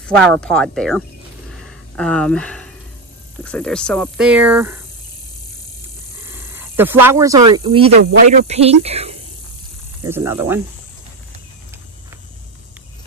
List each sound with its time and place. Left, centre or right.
0.0 s speech: centre
1.5 s a sound: centre
3.4 s speech: centre
6.2 s speech: centre
10.0 s speech: centre